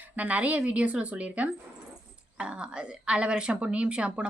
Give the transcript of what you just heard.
நான் நிறைய வீடியோஸில் சொல்லியிருக்கேன். Aloe vera shampoo, neem shampoo.